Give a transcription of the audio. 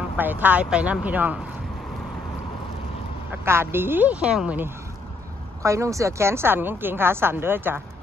ไปถ่ายไปนำพี่น้อง อากาศดีแฮงมื้อนี้ ข้อยนุ่งเสื้อแขนสั้นกางเกงขาสั้นเด้อจ้ะ